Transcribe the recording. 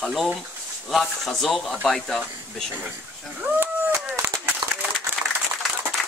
חלום, רק חזור הביתה בשלום.